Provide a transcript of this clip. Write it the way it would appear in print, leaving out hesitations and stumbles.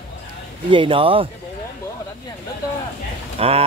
Cái gì nữa? Cái bộ 4 bữa mà đánh với thằng Đức á. À.